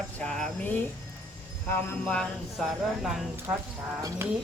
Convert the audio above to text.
ฉามิ ธัมมังสรณังคัจฉามิ